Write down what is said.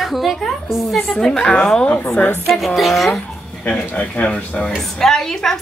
Ooh, zoom out first of all. I can't understand what you're saying. Are you from